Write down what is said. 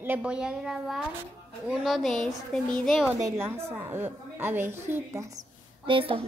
Les voy a grabar uno de este video de las abejitas. De estos.